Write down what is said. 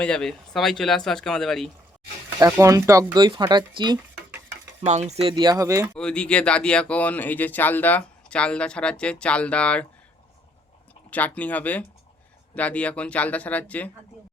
যাবে। সবাই চলে আসো আজকে আমাদের বাড়ি। এখন টক দই ফাটাচ্ছি, মাংসে দেওয়া হবে। ওইদিকে দাদি এখন এই যে চালদা চালদা ছাড়াচ্ছে, চালদার চাটনি হবে। দাদি এখন চালদা ছাড়াচ্ছে।